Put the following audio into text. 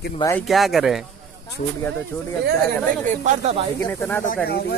लेकिन भाई क्या करें, छूट गया तो छूट गया, क्या करें? पेपर था भाई, लेकिन इतना तो कर ही दिया।